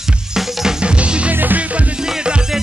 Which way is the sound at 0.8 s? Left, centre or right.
Right.